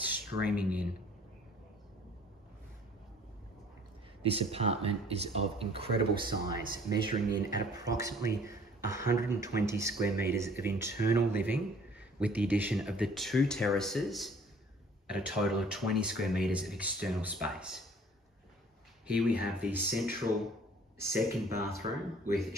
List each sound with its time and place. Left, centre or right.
0.1 s speech: centre
4.2 s speech: right; by 17.8 s centre
19.0 s speech: centre
21.1 s speech: centre